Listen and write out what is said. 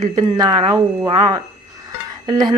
البنه روعه. لهنا.